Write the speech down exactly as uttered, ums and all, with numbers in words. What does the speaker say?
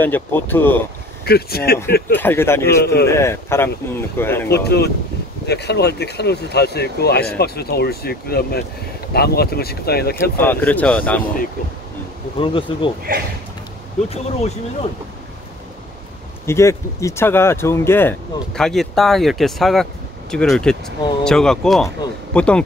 이제 보트 그렇지. 어, 달고 다니고 싶은데 바람 넣고 하는 거. 보트 이제 카누 할 때 카누도 달 수 있고 네. 아이스박스도 더 올 수 있고 그다음에 나무 같은 거 싣고 다니다 캠프파이어 아, 그렇죠. 나무. 쓸 수 있고 음. 뭐 그런 거 쓰고 이쪽으로 오시면은 이게 이 차가 좋은 게 어. 각이 딱 이렇게 사각지그로 이렇게 어, 져갖고 어. 보통.